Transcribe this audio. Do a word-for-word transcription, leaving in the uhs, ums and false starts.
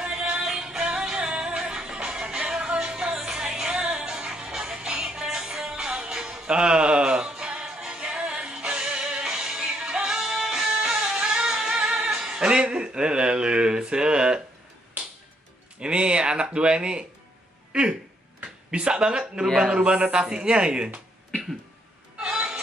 Uh. Ini lalu se ini anak dua ini uh, bisa banget ngerubah-ngerubah Yes, notasinya gitu.